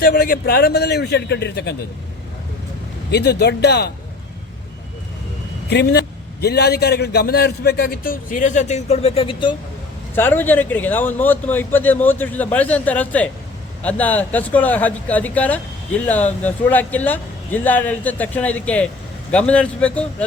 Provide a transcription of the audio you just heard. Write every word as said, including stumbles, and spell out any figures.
ಒಳಗೆ ಪ್ರಾರಂಭದಲ್ಲಿ ಇವರು ಶೆಡ್ ಕಟ್ಟಿರ್ತಕ್ಕಂಥದ್ದು. ಇದು ದೊಡ್ಡ ಕ್ರಿಮಿನಲ್. ಜಿಲ್ಲಾಧಿಕಾರಿಗಳು ಗಮನ ಹರಿಸಬೇಕಾಗಿತ್ತು, ಸೀರಿಯಸ್ ಆಗಿ ತೆಗೆದುಕೊಳ್ಬೇಕಾಗಿತ್ತು. ಸಾರ್ವಜನಿಕರಿಗೆ ನಾವು ಒಂದು ಮೂವತ್ತು, ಇಪ್ಪತ್ತೈದು, ಮೂವತ್ತು ವರ್ಷದಿಂದ ಬಳಸಿದಂಥ ರಸ್ತೆ, ಅದನ್ನ ಕಸ್ಕೊಳ್ಳೋ ಅಧಿ- ಅಧಿಕಾರ ಜಿಲ್ಲಾ ಸೂಳಾಕಿಲ್ಲ. ಜಿಲ್ಲಾಡಳಿತ ತಕ್ಷಣ ಇದಕ್ಕೆ ಗಮನ ಹರಿಸಬೇಕು.